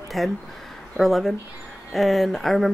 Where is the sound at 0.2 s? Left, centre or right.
Centre.